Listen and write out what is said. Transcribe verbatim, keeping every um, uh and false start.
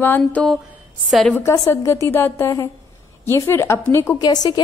भगवान तो सर्व का सदगति दाता है, ये फिर अपने को कैसे कह।